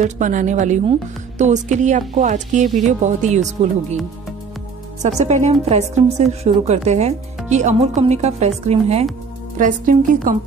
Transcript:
बनाने वाली हूँ, तो उसके लिए आपको आज की ये वीडियो बहुत ही यूजफुल होगी। सबसे पहले हम फ्रेश क्रीम से शुरू करते हैं। ये अमूल कंपनी का फ्रेश क्रीम है। फ्रेश क्रीम की